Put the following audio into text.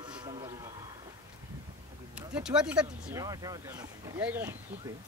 ते ठेवा तिथं. या इकडे.